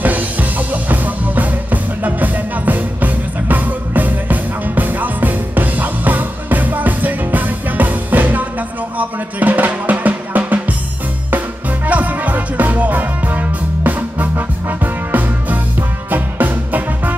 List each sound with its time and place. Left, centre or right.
0.0 s music: right
8.9 s drum: right
11.9 s music: right